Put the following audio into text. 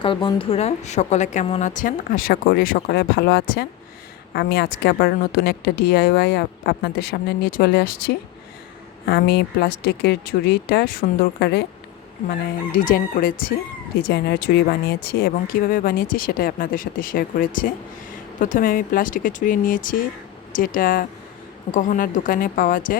সকাল বন্ধুরা, সকলে কেমন আছেন? আশা করি সকলে ভালো আছেন। আমি আজকে আবার নতুন একটা ডিআইওয়াই আপনাদের সামনে নিয়ে চলে আসছি। আমি প্লাস্টিকের চুড়িটা সুন্দর করে ডিজাইন করেছি, ডিজাইনার চুড়ি বানিয়েছি এবং কিভাবে বানিয়েছি সেটাই আপনাদের সাথে শেয়ার করেছি। প্রথমে আমি প্লাস্টিকের চুড়ি নিয়েছি, যেটা গহনার দোকানে পাওয়া যায়।